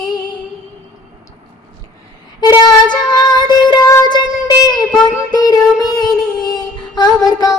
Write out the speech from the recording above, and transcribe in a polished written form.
രാജാതിരാജന്റെ പൊൻതിരുമേനിയെ അവർ.